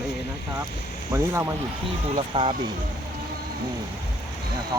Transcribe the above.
เลนะครับ วันนี้เรามาอยู่ที่บูรพาบีช นี่ ท้อ